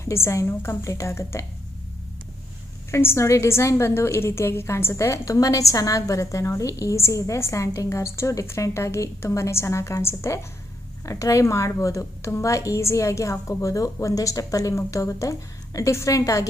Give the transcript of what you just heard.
Design complete ಆಗುತ್ತೆ. Friends ನೋಡಿ, design ಬಂದು ಈ ರೀತಿಯಾಗಿ ಕಾಣಿಸುತ್ತೆ. ತುಂಬಾ ಚೆನ್ನಾಗಿ ಬರುತ್ತೆ ನೋಡಿ, ಈಸಿ ಇದೆ. ಸ್ಲ್ಯಾಂಟಿಂಗ್ ಆರ್ಚು ಡಿಫ್ರೆಂಟಾಗಿ ತುಂಬಾ ಚೆನ್ನಾಗಿ ಕಾಣಿಸುತ್ತೆ. ಟ್ರೈ ಮಾಡ್ಬೋದು, ತುಂಬ ಈಸಿಯಾಗಿ ಹಾಕ್ಕೋಬೋದು. ಒಂದೇ ಸ್ಟೆಪ್ಪಲ್ಲಿ ಮುಗ್ದೋಗುತ್ತೆ. ಡಿಫ್ರೆಂಟಾಗಿ.